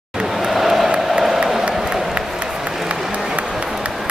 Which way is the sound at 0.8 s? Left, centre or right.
Right.